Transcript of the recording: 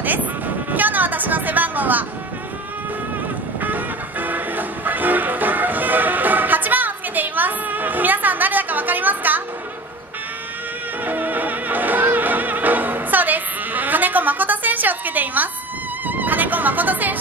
です。今日の私の背番号は8番をつけています。皆さん誰だかわかりますか？そうです。金子誠選手をつけています。金子誠選手。